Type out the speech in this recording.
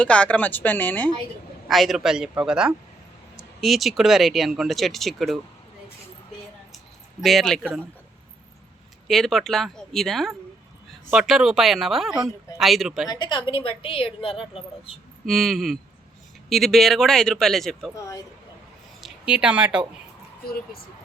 కాకర మర్చిపోయాను నేనే. 5 రూపాయలు చెప్పావు కదా. ఈ చిక్కుడు వెరైటీ అనుకుంటా, చెట్టు చిక్కుడు. బేర్లు ఇక్కడ ఉన్నాయి. ఏది పొట్ల? ఇదా? పొట్ల రూపాయి అన్నావా? 5 రూపాయలు. అంటే కంపెనీ బట్టి 7.5 అట్లా పడవచ్చు. ఇది బీర కూడా 5 రూపాయలే చెప్పావు. 5 రూపాయలు. ఈ టమాటో? 2 రూపీస్.